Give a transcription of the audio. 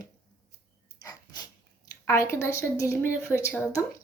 Arkadaşlar, dilimi de fırçaladım.